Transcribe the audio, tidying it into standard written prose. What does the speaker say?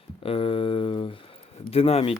Динамік.